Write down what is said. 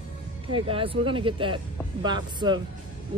Okay, guys, we're gonna get that box of